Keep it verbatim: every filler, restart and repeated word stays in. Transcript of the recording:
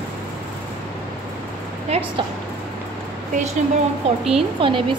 Let's start. Page number one fourteen, Fun A B.